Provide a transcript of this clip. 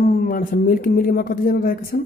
मार्छ। मिल्कमा कतिजना रहेका छन्?